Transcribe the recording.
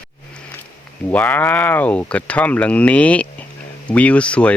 ว้าว กระท่อมหลังนี้ วิวสวย